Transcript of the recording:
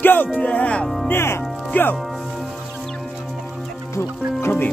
Go to the house now. Go. Come here.